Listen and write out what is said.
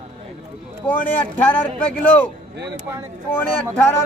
7.75 रुपए किलो, 7.75।